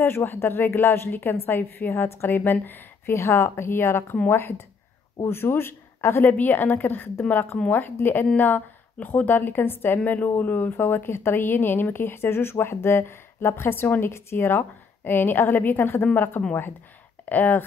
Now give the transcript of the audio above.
واحد ال réglage اللي كنصايب فيها تقريبا فيها هي رقم 1 و2. أغلبية أنا كنخدم رقم 1 لأن الخضر اللي كنستعمل والفواكه طريين، يعني ما كيحتاجوش واحد la pression اللي كثيرة، يعني أغلبية كنخدم رقم 1.